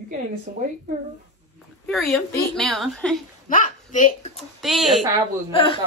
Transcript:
You gaining some weight, girl. Period. I'm thick now. Not thick. Thick. That's how I was when I